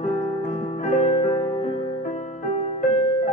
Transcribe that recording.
(no speech)